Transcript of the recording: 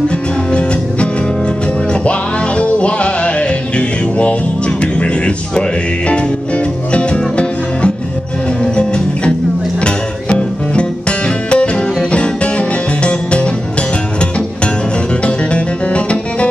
Why, oh, why do you want to do me this way?